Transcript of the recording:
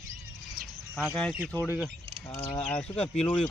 કારણ કે અહીંથી થોડીક આ શું કે પીલુડી.